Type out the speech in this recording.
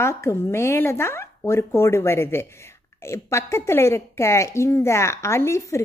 ஆக்கு மேலே தான் ஒரு கோடு வருது. பக்கத்தில் இருக்க இந்த அலிஃப்.